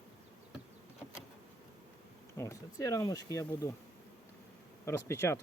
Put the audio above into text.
Ось оці рамочки я буду розпечатувати.